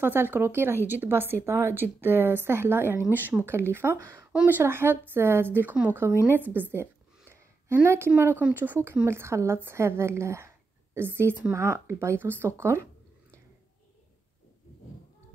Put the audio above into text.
تاع الكروكي راهي جد بسيطة جد سهلة، يعني مش مكلفة ومش راح تديلكم مكونات بزاف. هنا كما راكم تشوفوا كملت خلطت هذا الزيت مع البيض والسكر.